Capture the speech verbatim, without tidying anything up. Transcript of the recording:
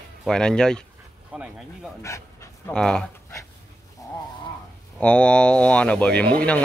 Gọi là nhây. Con này ngáy như lợn. À. O, o, o là bởi vì mũi nó.